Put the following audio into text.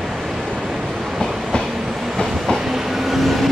(no speech)